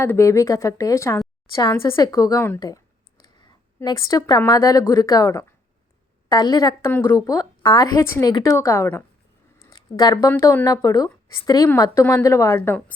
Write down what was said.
అది బేబీకి ఎఫెక్ట్ అయ్యే ఛాన్సెస్ ఎక్కువగా ఉంటాయి. నెక్స్ట్ ప్రమాదాలు గురి కావడం, తల్లి రక్తం group RH negative కావడం, గర్భంతో ఉన్నప్పుడు స్త్రీ మత్తు మందులు వాడడం.